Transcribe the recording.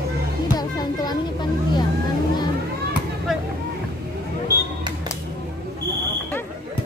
Tidak usah untuk anunya panitia, anunya.